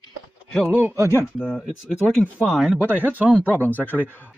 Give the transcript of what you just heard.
Hello again. It's working fine, but I had some problems actually.